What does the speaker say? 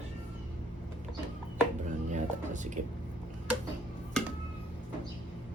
Sobrahan yata masikip.